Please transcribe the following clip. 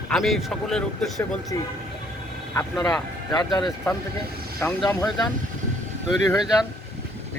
আমি সকলের উদ্দেশ্যে বলছি, আপনারা যার যার স্থান থেকে সংযম হয়ে যান, তৈরি হয়ে যান।